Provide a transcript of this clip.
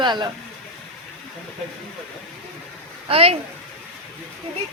झालं. अय.